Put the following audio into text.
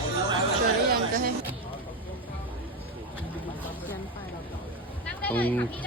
เจอหรือยังก็ให้ เขียนไป ตรง